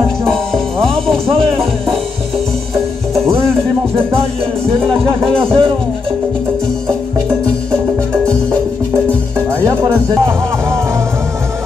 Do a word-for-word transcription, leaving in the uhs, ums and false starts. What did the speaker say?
Vamos a ver. Últimos detalles en la caja de acero. Allá para el señor.